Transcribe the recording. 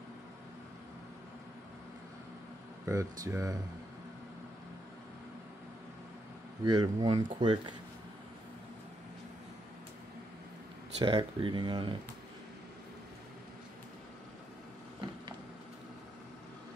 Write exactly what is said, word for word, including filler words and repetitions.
But yeah, we had one quick tach reading on it.